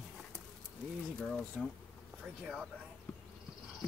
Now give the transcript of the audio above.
Easy, girls, don't freak out.